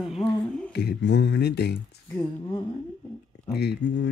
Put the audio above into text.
Good morning. Good morning, dance. Good morning. Good morning.